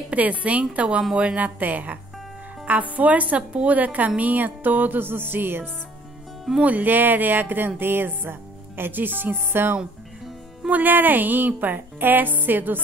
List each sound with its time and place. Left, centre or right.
0.1 s speech: right
6.6 s speech: right
10.7 s speech: right